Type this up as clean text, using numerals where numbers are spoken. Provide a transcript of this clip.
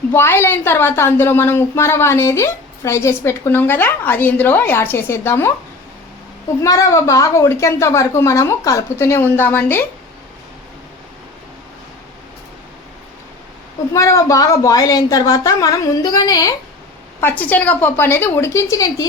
Boil అయిన తర్వాత అందులో మనం ఉప్మా రవ్వ అనేది ఫ్రై చేసి పెట్టుకున్నాం కదా, అది ఇందులో యాడ్ చేసేద్దాము. ఉప్మా రవ్వ బాగా ఉడికేంత వరకు మనము కలుపుతూనే ఉందామండి. ఉప్మా రవ్వ బాగా బాయిల్ అయిన తర్వాత మనం ముందుగానే పచ్చిశనగపప్పు అనేది ఉడికించి నేను తీసి